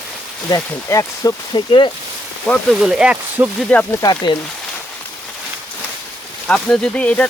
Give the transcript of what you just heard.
দেখেন এক সোপ থেকে কতগুলো, এক সোপ যদি আপনি কাটেন, আপনি যদি এটা